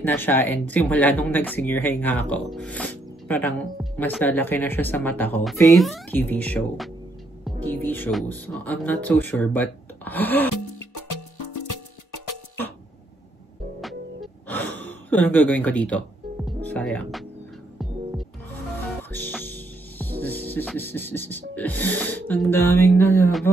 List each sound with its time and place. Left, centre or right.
0.0 s speech: centre
10.5 s music: left
13.7 s music: centre
16.6 s speech: centre
19.1 s music: centre
21.5 s speech: centre